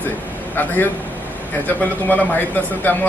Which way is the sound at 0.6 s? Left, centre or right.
Left.